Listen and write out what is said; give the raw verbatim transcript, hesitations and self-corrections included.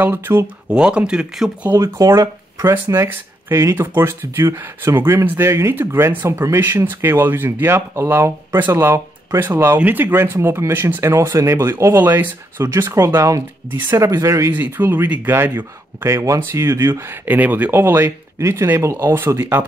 The tool. Welcome to the Cube Call Recorder. Press next. Okay, you need of course to do some agreements there. You need to grant some permissions, okay, while using the app. Allow, press allow, press allow. You need to grant some more permissions and also enable the overlays. So just scroll down. The setup is very easy. It will really guide you. Okay, once you do enable the overlay, you need to enable also the app.